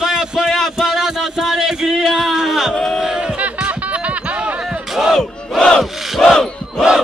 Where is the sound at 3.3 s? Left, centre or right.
Right.